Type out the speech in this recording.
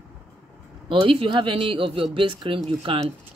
Or if you have any of your base cream, you can.